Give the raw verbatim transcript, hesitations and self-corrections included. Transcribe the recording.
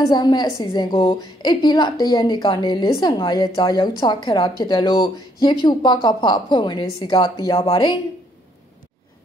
စမ်းမဲအစီအစဉ်ကို ဧပြီလတရက်နေ့ကနေလေးဆယ့်ငါးရက်ကြာရောင်းချခဲ့တာဖြစ်တယ်လို့ ရေဖြူပကဖအဖွဲ့ဝင်တွေဆီကသိရပါတယ်။